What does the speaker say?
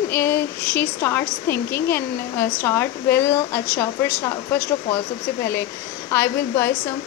She starts thinking and start, well, अच्छा, first of all, सबसे पहले I will buy some.